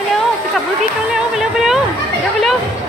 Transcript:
เร็วไปจับมือพี่เขาเร็วไปเร็วไปเร็วเร็วไปเร็ว